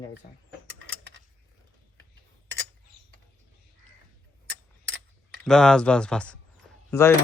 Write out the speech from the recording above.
घ्यायचा. बस बस बस, जाईल.